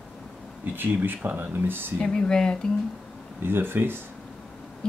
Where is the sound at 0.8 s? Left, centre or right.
Right.